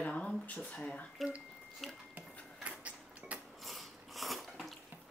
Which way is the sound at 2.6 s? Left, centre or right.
Right.